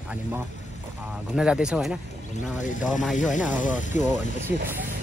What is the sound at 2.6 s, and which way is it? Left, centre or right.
Speech, left.